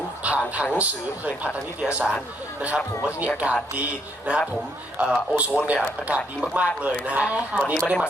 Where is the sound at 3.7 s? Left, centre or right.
Centre.